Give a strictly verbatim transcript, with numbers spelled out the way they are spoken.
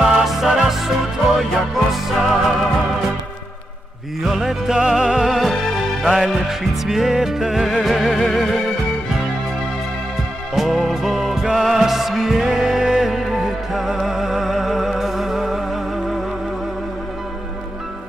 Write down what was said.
Sa rasu tvoja kosa, Violeta, najljepši cvijete ovoga svijeta.